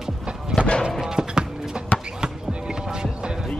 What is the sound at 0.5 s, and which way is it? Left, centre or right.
Clip-clop, left.